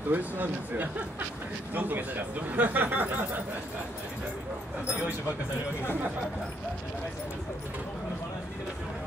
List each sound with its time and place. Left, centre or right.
0.1 s speech: right